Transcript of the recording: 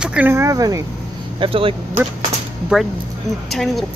Freaking have any. I have to like rip bread in tiny little